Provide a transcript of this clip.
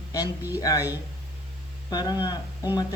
NBI para nga umattend.